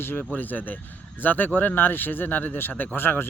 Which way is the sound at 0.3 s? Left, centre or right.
Left.